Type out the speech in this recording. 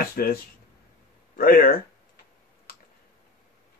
This right here.